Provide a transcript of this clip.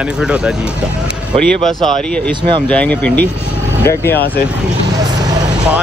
Benefit होता है चीज़ का। और ये बस आ रही है, इसमें हम जाएंगे पिंडी डायरेक्ट यहाँ से।